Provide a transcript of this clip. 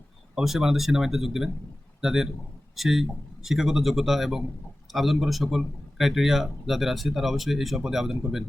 অবশ্যই বাংলাদেশ সেনাবাহিনীতে যোগ দেবেন। যাদের সেই শিক্ষাগত যোগ্যতা এবং আবেদন করার সকল ক্রাইটেরিয়া যাদের আছে, তারা অবশ্যই এই সব পদে আবেদন করবেন।